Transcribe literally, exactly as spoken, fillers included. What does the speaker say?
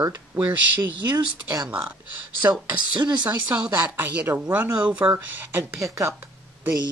Where she used Emma. So as soon as I saw that, I had to run over and pick up the